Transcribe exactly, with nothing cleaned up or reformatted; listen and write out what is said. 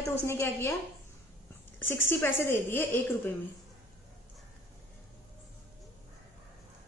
तो उसने क्या किया, सिक्सटी पैसे दे दिए एक रुपए में।